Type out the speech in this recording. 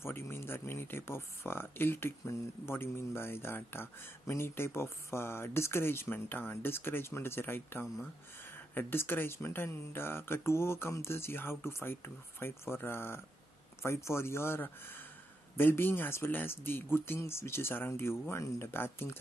What do you mean that many type of ill treatment? What do you mean by that? Many type of discouragement. Discouragement is the right term. Discouragement, and to overcome this, you have to fight for your well-being as well as the good things which is around you and the bad things.